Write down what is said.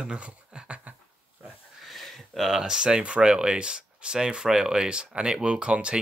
Same frailties. Same frailties. And it will continue.